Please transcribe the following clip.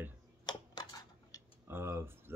Of